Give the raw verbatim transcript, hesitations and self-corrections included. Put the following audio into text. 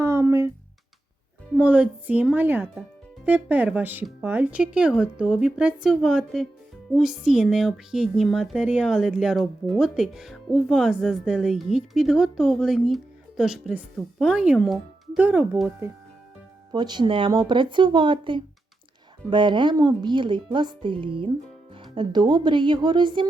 Молодці, малята! Тепер ваші пальчики готові працювати. Усі необхідні матеріали для роботи у вас заздалегідь підготовлені, тож приступаємо до роботи. Почнемо працювати. Беремо білий пластилін, добре його розімнемо.